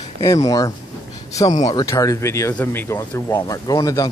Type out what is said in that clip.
And more somewhat retarded videos of me going through Walmart, going to Dunkin'.